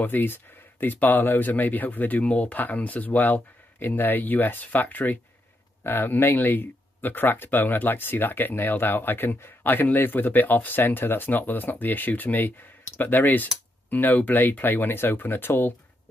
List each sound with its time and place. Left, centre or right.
0.0 s speech: left